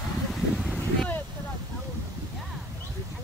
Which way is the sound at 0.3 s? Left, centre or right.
Centre.